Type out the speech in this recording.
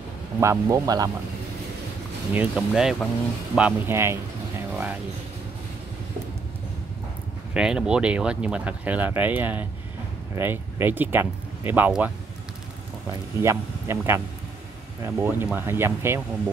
34 35 ạ. Như cụm đế khoảng 32, 23 gì. Rễ nó bủa đều hết, nhưng mà thật sự là rễ chiếc cành, rễ bầu quá, hoặc là dăm cành nó bủa, nhưng mà hơi dăm khéo.